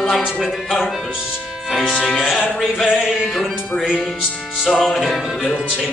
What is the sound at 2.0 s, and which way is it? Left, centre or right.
Speech, centre.